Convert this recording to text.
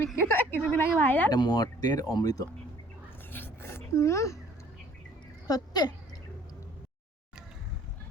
কিছুদিন আগে ভাইরাল। এটা মর্তের অমৃত। সত্যি।